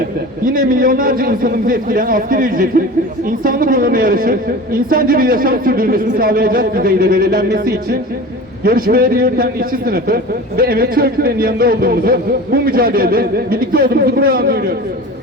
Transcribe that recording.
Yine milyonlarca insanımızı etkileyen asgari ücretin insanlık onuruna yaraşır, insanca bir yaşam sürdürmesini sağlayacak düzeyde belirlenmesi için görüşmeleri yürüten işçi sınıfı ve emekçi örgütlerinin yanında olduğumuzu, bu mücadelede birlikte olduğumuzu buradan duyuruyoruz.